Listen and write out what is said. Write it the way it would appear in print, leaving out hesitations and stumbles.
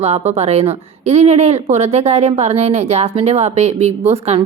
വാപ്പ പറയുന്നു. ഇതിനിടയിൽ പുറത്തെ കാര്യം പറഞ്ഞതിന് ജാസ്മിന്റെ വാപ്പയെ ബിഗ് ബോസ്.